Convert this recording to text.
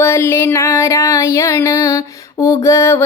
Narayan. उगव.